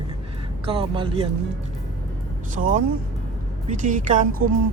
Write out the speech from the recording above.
ก็มาเรียน สอน วิธีการคุม